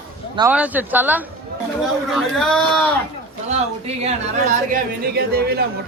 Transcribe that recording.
नवाना शेट, चला. चला, उठी घ्या, नारळ हार घ्या, वेणी घ्या देवीला.